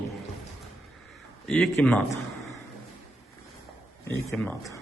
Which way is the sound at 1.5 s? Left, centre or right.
Centre.